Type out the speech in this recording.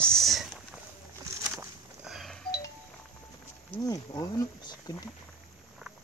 Oh, anu, gede.